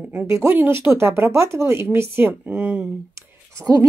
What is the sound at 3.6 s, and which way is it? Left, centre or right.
Speech, right.